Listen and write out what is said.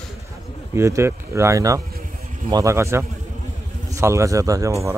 ইয়েতে রায়না, মাথাকাছা, শালগাছাতে আছে আমার ভাড়া।